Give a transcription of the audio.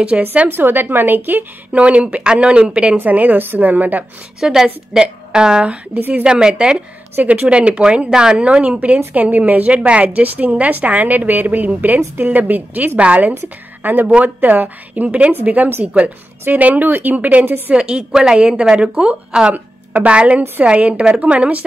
చేస్తాం. So that మనకి unknown impedance అనేది వస్తుంది అనమాట. So this is the method. So ఇక్కడ చూడండి point, the unknown impedance can be measured by adjusting the standard variable impedance till the bridge is balanced and the both impedance becomes equal. So ఈ రెండు impedances equal అయ్యేంత వరకు, balance అయ్యేంత వరకు మనం.